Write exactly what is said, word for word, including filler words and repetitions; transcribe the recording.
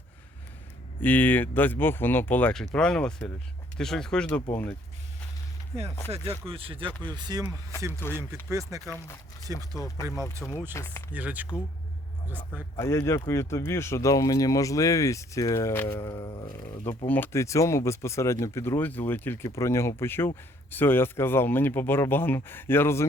І дасть Бог, воно полегшить. Правильно, Васильович? Ти щось хочеш доповнити? Ні, все, дякуючи, дякую всім, всім твоїм підписникам, всім, хто приймав в цьому участь, їжачку, респект. А я дякую тобі, що дав мені можливість е, допомогти цьому безпосередньо підрозділу. Я тільки про нього почув. Все, я сказав, мені по барабану. Я розумію.